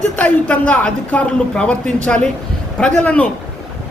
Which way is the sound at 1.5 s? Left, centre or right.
Centre.